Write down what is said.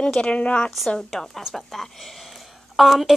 Get it or not, so don't ask about that.